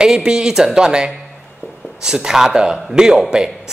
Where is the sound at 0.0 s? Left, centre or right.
Centre.